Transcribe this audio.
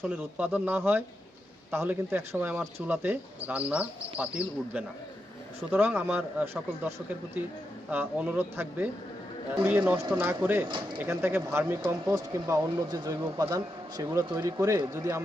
ফসলের উৎপাদন না হয়, তাহলে কিন্তু একসময় আমার চুলাতে রান্না পাতিল উঠবে না। সুতরাং আমার সকল দর্শকের প্রতি অনুরোধ থাকবে, পুড়িয়ে নষ্ট না করে এখান থেকে ভার্মি কম্পোস্ট কিংবা অন্য যে জৈব উপাদান সেগুলো তৈরি করে যদি আমরা।